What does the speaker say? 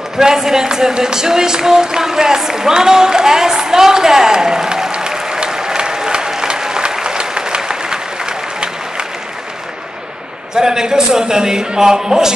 President of the Jewish World Congress, Ronald S. Lauder. Szeretnénk köszönteni a Mozsi.